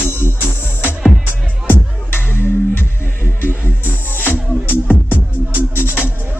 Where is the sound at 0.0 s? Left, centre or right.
Left.